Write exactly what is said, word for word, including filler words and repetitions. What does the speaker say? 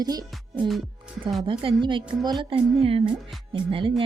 സാധാ കഞ്ഞി വയ്ക്കും പോലെ തന്നെയാണ്. എന്നാലും ഞാൻ.